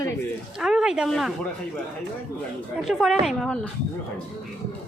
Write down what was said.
আমি খাইতাম না, একটু পরে খাইম, এখন না।